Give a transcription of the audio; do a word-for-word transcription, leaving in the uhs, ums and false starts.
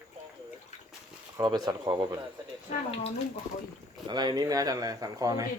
เขาเราเป็นสันคอป่ะเป็น ใช่ของเรานุ่มกว่าเขาอีก อะไรนี่เนื้อจันอะไรสันคอไหม